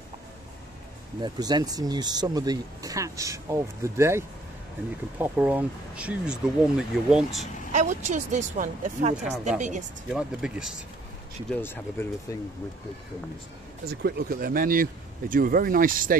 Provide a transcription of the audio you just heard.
And they're presenting you some of the catch of the day, and you can pop along, choose the one that you want. I would choose this one, the fattest, the biggest. One. You like the biggest? She does have a bit of a thing with big things. There's a quick look at their menu. They do a very nice steak.